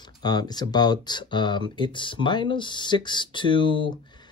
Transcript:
It's about, it's -6 to